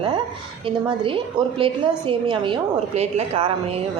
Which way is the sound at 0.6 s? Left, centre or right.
Right.